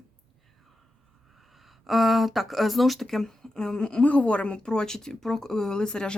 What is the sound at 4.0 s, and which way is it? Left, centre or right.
Speech, left.